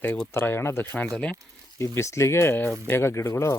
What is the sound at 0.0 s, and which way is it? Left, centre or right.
Speech, left.